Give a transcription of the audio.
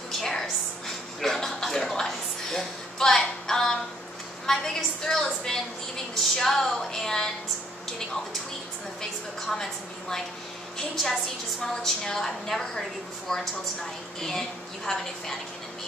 Who cares? Yeah. Otherwise. Yeah. But my biggest thrill has been leaving the show and getting all the tweets and the Facebook comments and being like, hey Jessie, just want to let you know I've never heard of you before until tonight, and you have a new fanakin in me.